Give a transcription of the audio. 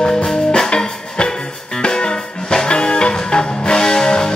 (no speech)